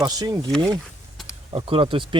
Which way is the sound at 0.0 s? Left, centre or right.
Centre.